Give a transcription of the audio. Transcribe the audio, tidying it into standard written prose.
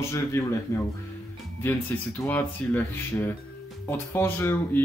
Ożywił, Lech miał więcej sytuacji, Lech się otworzył i